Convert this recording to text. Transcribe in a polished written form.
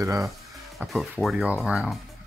I put 40 all around.